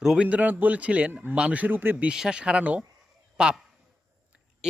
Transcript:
রবীন্দ্রনাথ বলেছিলেন, মানুষের উপরে বিশ্বাস হারানো পাপ।